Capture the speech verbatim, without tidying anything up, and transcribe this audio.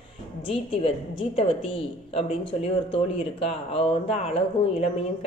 ஜீத்திவ ஜீத்தவதி அப்படின்னு சொல்லி ஒரு தோழி இருக்கா. அவள் வந்து அழகும் இளமையும்.